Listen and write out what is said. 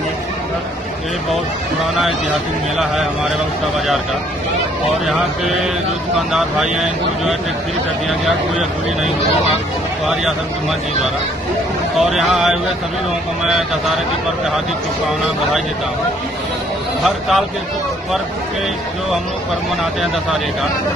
ये बहुत पुराना ऐतिहासिक मेला है हमारे बक्सा बाजार का, और यहाँ पे जो दुकानदार भाई हैं इनको जो है टैक्स फ्री कर दिया गया, कोई वसूली नहीं होगी पहाड़ी आश्रम के महंत जी द्वारा। और यहाँ आए हुए सभी लोगों को मैं दशहरे के पर्व की हार्दिक शुभकामनाएं बधाई देता हूँ। हर साल के पर्व के जो हम लोग पर्व मनाते हैं दशहरे का,